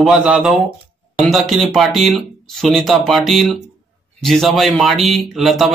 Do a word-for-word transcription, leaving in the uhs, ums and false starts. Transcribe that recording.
Shobha Jadhav, Mandakini Patil, Sunita Patil, Jijabai Madi, Latabai.